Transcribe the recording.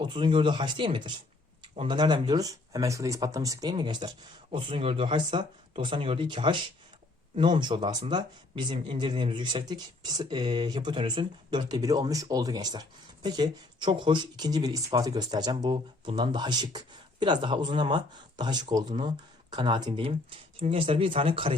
30'un gördüğü h değil midir? Onu da nereden biliyoruz? Hemen şurada ispatlamıştık değil mi gençler? 30'un gördüğü h ise 90'ın gördüğü 2h ne olmuş oldu aslında? Bizim indirdiğimiz yükseklik hipotenüsün 4'te 1'i olmuş oldu gençler. Peki çok hoş ikinci bir ispatı göstereceğim. Bu bundan daha şık. Biraz daha uzun ama daha şık olduğunu kanaatindeyim. Şimdi gençler bir tane kare.